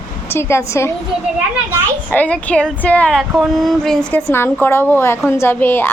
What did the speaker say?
ঠিক আছে। আর এই যে খেলছে, আর এখন প্রিন্সকে স্নান করাবো, এখন যাবে।